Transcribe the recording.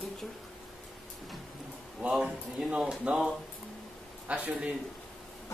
Picture? Wow, no, actually.